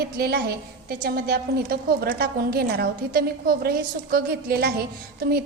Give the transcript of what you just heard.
घेतलेलं आहे, त्याच्यामध्ये आपण इथं खोबरं टाकून घेणार आहोत. इथं मी खोबरं हे सुकं घेतलेलं आहे, तुम्ही.